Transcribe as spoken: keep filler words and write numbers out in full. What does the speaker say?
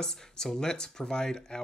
So let's provide our